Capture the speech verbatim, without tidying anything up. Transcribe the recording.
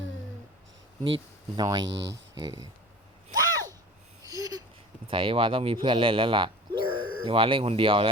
นิดหน่อยเออ สงสัยเอวาต้องมีเพื่อนเล่นแล้วล่ะ เอวาเล่นคนเดียวแล้ว